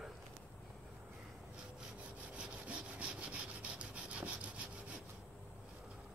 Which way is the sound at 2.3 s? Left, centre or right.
Centre.